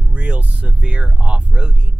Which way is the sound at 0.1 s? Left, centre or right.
Right.